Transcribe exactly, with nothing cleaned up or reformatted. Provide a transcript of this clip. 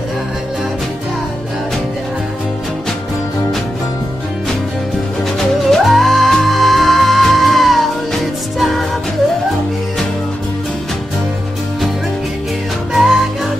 La-di-da, la-di-da. Oh, it's time to help you and get you back on.